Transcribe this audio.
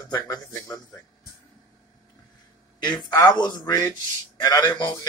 Think, let me think, let me think. If I was rich and I didn't want